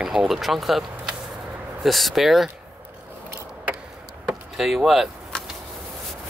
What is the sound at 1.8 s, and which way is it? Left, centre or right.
Speech, centre.